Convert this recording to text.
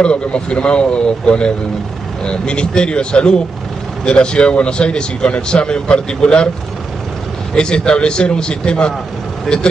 Que hemos firmado con el Ministerio de Salud de la Ciudad de Buenos Aires y con el SAME en particular, es establecer un sistema de